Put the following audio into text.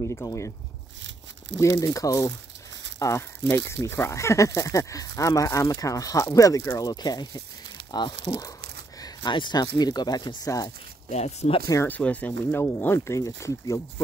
Me to go in. Wind and cold makes me cry. I'm a kind of hot weather girl, okay? It's time for me to go back inside. That's my parents' way of saying we know one thing is keep your